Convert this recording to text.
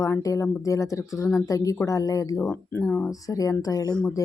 Aunty ಎಲ್ಲ ಮುದ್ದೆ ಎಲ್ಲ ತಿರುಗ್ತಿದ್ರು. ನನ್ನ ತಂಗಿ ಕೂಡ ಅಲ್ಲೇ ಇದ್ಲು. ಸರಿ ಅಂತ ಹೇಳಿ ಮುದ್ದೆ.